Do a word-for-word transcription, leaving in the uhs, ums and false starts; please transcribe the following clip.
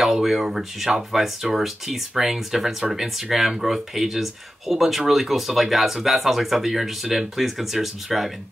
All the way over to Shopify stores, Teesprings, different sort of Instagram growth pages, whole bunch of really cool stuff like that. So if that sounds like something you're interested in, please consider subscribing.